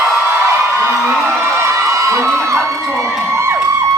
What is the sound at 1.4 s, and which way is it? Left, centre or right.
Crowd, right.